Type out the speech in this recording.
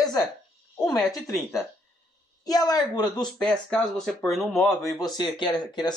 1,30 m. E a largura dos pés, caso você pôr no móvel e você queira